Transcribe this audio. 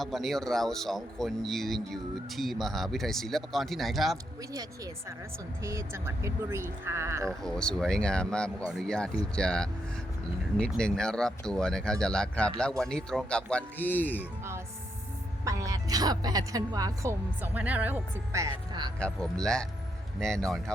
วันนี้เราสองคนยืนอยู่ที่มหาวิทยาลัยศิลปากรที่ไหนครับ วิทยาเขตสารสนเทศจังหวัดเพชรบุรีค่ะ โอ้โห สวยงามมากผมขออนุญาตที่จะนิดนึงนะรอบตัวนะครับจะรักครับ และวันนี้ตรงกับวันที่ 8 ค่ะ 8 ธันวาคม 2568 ค่ะ ครับผมและแน่นอนครับ